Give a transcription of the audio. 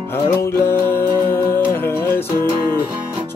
À l'anglaise.